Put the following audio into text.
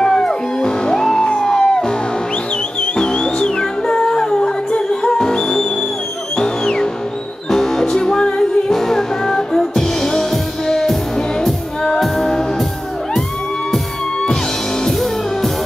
But you wanna know it didn't hurt me. But you wanna hear about the deal they're making of you.